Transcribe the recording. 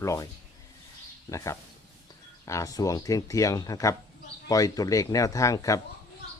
ร้อย นะครับ ส่วงเที่ยงๆนะครับ ปล่อยตัวเลขแนวทางครับ